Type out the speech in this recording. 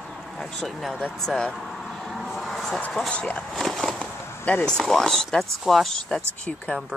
Actually, no, that's, is that squash? Yeah. That is squash. That's squash. That's cucumber.